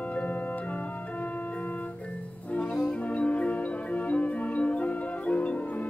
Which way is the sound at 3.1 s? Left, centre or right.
Left.